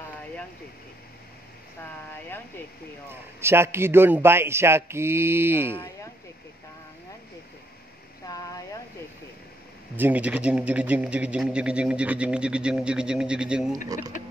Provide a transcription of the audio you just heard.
Sayang JK. Sayang JK oh. Syaki, don't bite, Syaki. Sayang JK, tangan JK. Sayang JK. Jing jing jing jing jing jing jing jing jing jing jing jing jing jing jing jing jing.